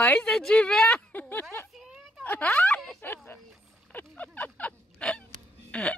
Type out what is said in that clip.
Ay, se chivea.